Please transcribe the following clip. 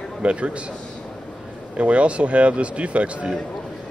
metrics. And we also have this defects view.